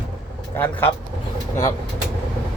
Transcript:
การขับ นะครับ